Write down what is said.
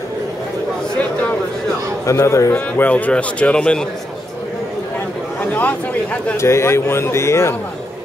Another well-dressed gentleman, JA1DM.